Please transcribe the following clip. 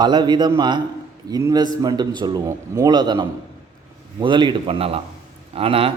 பல விதமாக இன்வெஸ்ட்மெண்ட்டுன்னு சொல்லுவோம், மூலதனம் முதலீடு பண்ணலாம். ஆனால்